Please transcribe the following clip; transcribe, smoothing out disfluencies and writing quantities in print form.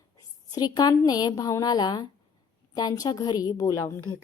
श्रीकांतने भावनाला त्यांच्या घरी बोलावून घेतलं.